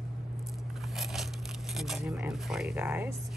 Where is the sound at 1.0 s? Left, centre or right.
Centre.